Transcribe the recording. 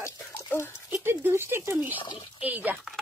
একটু দুষ্টু একটু মিষ্টি। এই যা।